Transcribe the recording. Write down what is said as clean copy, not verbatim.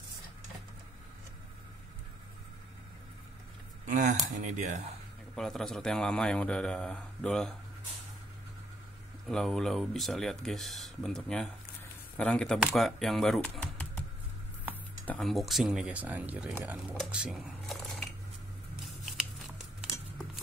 Nah, ini dia. Ini kepala truss rod yang lama yang udah ada dol. Lau-lau bisa lihat guys bentuknya. Sekarang kita buka yang baru. Kita unboxing nih guys, anjir ya, unboxing.